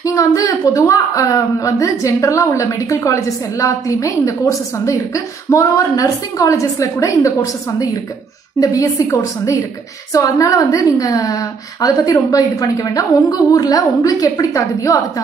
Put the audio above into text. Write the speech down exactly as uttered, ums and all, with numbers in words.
நீங்கள் வந்து பொதுவாக வந்து ஜென்ரலாக உள்ள மெடிக்கல் காலேஜஸ் எல்லாத்துலேயுமே இந்த கோர்சஸ் வந்து இருக்கு. மோரோவர் நர்சிங் காலேஜஸ்ல கூட இந்த கோர்சஸ் வந்து இருக்கு, இந்த பிஎஸ்சி கோர்ஸ் வந்து இருக்கு. ஸோ அதனால வந்து நீங்க அதை பத்தி ரொம்ப இது பண்ணிக்க வேண்டாம். உங்க ஊர்ல உங்களுக்கு எப்படி தகுதியோ அதுக்கு.